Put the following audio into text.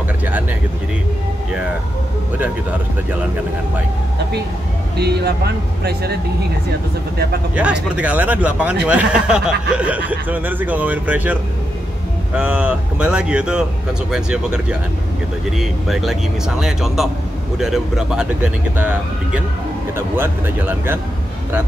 Pekerjaannya gitu. Jadi ya udah, kita harus kita jalankan dengan baik. Tapi di lapangan pressure-nya tinggi nggak sih atau seperti apa ke pemain? Ya Seperti kalian lah di lapangan gimana. Sebenarnya sih kalau ngomongin pressure, kembali lagi itu konsekuensi pekerjaan gitu. Jadi balik lagi, misalnya contoh udah ada beberapa adegan yang kita bikin, kita buat, kita jalankan, ternyata.